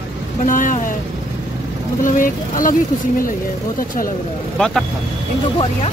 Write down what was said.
बनाया है, मतलब एक अलग ही खुशी मिल रही है, बहुत अच्छा लग रहा है। इंदु भौरिया।